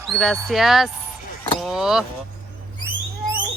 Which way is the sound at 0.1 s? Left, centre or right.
Centre.